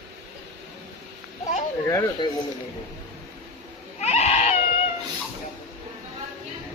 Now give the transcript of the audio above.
રેડો.